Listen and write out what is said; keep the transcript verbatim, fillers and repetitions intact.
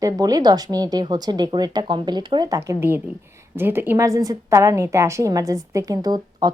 বলি, দশ মিনিটে হচ্ছে ডেকোরেটটা কমপ্লিট করে তাকে দিয়ে দিই। যেহেতু ইমার্জেন্সি তারা নিতে আসে, ইমার্জেন্সিতে কিন্তু।